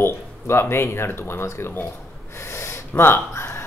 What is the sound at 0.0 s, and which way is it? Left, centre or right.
Speech, left.